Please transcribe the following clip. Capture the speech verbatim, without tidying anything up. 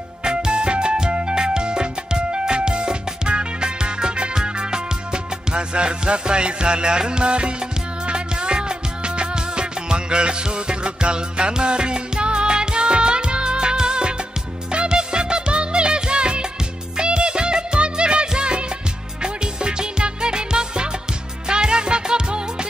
हजार जाताय जाल्यार नारी, मंगळसूत्र घालता नारी. ना ना ना, सोबीत म्हाका बंगलो जाय, सिरीदर पंदरा जाय, मोडी तुजी नाका रे म्हाका, कारण म्हाका भोंवंक.